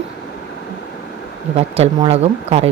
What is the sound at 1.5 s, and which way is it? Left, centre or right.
Speech, right.